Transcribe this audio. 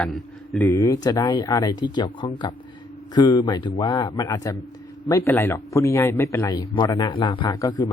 หรือจะได้อะไรที่เกี่ยวข้องกับ คือหมายถึงว่ามันอาจจะไม่เป็นไรหรอกพูดง่ายๆไม่เป็นไรมรณะลาภะก็คือ